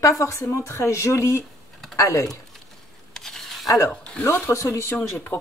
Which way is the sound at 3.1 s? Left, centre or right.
Centre.